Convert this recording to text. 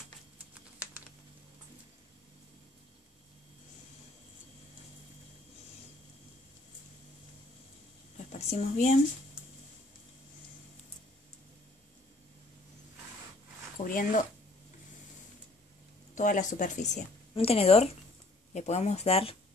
Lo esparcimos bien, cubriendo toda la superficie. Un tenedor le podemos dar